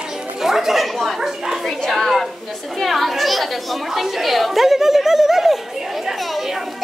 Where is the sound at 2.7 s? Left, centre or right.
Centre.